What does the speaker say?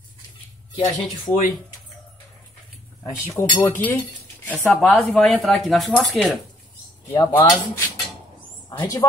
Que a gente comprou aqui, essa base vai entrar aqui na churrasqueira. Que é a base. A gente vai.